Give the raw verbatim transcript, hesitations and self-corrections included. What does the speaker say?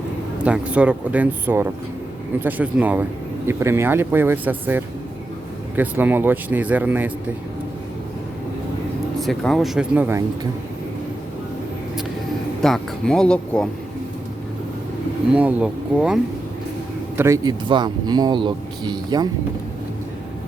Так, сорок один сорок. Ну, це щось нове. І преміалі появився сир кисломолочний, зернистий. Цікаво, щось новеньке. Так, молоко. Молоко. три і два молокія.